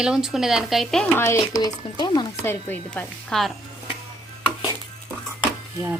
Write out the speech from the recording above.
నిల్వ ఉంచుకునే దానికైతే ఆయిల్ ఎక్కువ వేసుకుంటే మనకు సరిపోయింది కారం.